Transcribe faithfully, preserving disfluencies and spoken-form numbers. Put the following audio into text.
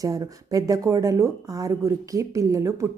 పెద్ద కోడలు ఆరుగురికి పిల్లలు పుట్టారు.